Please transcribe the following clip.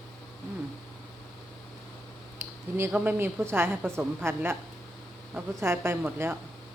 ทีนี้ก็ไม่มีผู้ชายให้ผสมพันธุ์แล้ว เพราะผู้ชายไปหมดแล้ว